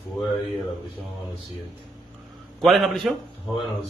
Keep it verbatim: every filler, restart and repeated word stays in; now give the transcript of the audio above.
Fue ahí a la prisión al siguiente. ¿Cuál es la prisión? Joven.